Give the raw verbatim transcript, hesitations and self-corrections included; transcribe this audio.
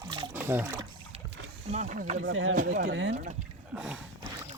হ্যাঁ। চেহারা দেখেন।